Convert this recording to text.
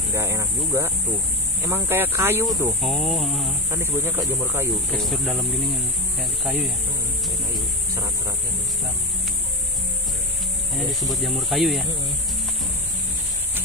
Nggak enak juga tuh. Emang kayak kayu tuh. Oh, kan disebutnya kayak jamur kayu. Tekstur dalam gininya kayak kayu ya. Kayak kayu, serat-seratnya tuh. Ini disebut jamur kayu ya.